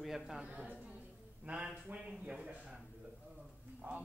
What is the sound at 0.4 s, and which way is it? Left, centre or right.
A man's voice, right.